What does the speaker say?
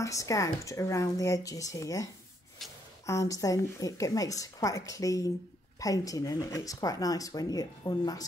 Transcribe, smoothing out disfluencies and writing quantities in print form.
Mask out around the edges here, and then it makes quite a clean painting, and it's quite nice when you unmask.